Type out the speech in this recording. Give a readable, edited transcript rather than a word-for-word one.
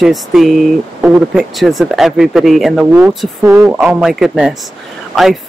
Is all the pictures of everybody in the waterfall. Oh my goodness. I